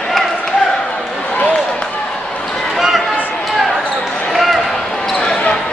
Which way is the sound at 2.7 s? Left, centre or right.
Centre.